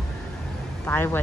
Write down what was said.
Buy what